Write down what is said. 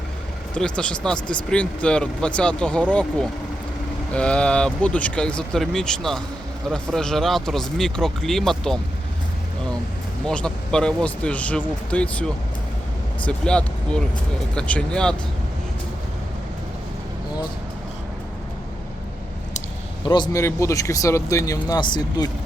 316 спринтер 20-го року. Будочка ізотермічна, рефрижератор з мікрокліматом. Можна перевозити живу птицю, цыплят, кур, каченят. От. Розміри будочки всередині в нас йдуть.